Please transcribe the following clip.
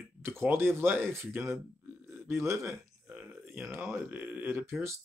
The quality of life you're going to be living, you know, it appears.